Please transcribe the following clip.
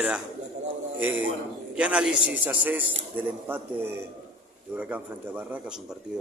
¿Qué análisis haces del empate de Huracán frente a Barracas, un partido?